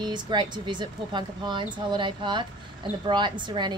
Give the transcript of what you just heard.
It is great to visit Porepunkah Pines Holiday Park and the bright and surrounding